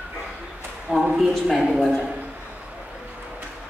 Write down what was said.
Ong kiht me duwehte.